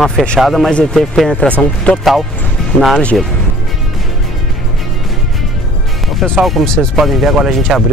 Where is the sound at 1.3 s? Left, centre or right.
Left.